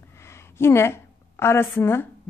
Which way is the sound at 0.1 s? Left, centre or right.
Left.